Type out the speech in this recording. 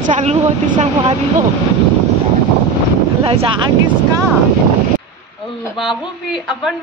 चालू होथे संगवारी हो। लजा गिस का? अउ बाबू भी अपन।